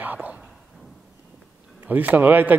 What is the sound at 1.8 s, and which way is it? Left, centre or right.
Speech, right.